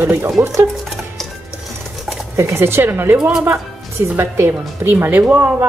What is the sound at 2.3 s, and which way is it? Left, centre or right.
Speech, right.